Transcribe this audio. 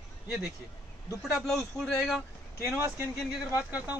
ये देखिए दुपट्टा blouse full रहेगा। Canvas can can की अगर बात करता हूँ।